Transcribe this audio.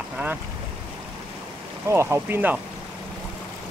啊！哦，好冰哦。